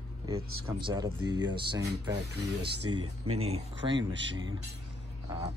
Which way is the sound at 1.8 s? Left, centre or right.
Right.